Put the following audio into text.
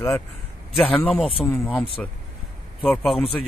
Cəhənnəm olsun hamısı. Torpağımızı.